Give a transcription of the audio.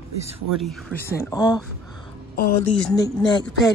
It's 40% off. All these knick-knack